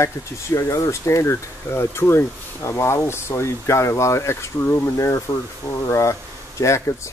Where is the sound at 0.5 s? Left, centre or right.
Left.